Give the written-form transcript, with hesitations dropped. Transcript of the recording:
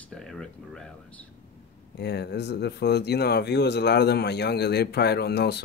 Mr. Erik Morales. Yeah, this is the for you know our viewers. A lot of them are younger. They probably don't know. So.